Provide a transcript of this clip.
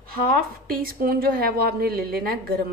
Half tea spoon जो है वो आपने ले लेना है गरम।